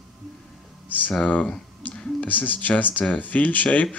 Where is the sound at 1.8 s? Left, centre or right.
Left.